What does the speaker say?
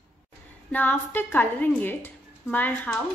Now after coloring it, my house